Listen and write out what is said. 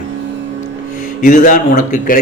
இதுதான் உனக்கு.